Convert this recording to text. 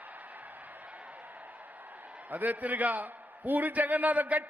అదే తిరిగా పూరి జగన్నాథ.